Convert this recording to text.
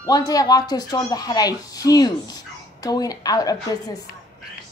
One day I walked to a store that had a huge going out of business.